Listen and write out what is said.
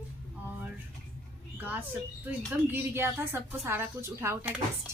और गाछ सब तो एकदम गिर गया था, सबको सारा कुछ उठा उठा के।